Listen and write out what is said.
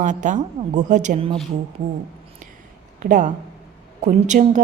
మాత గుహ జన్మభూహు. ఇక్కడ కొంచెంగా.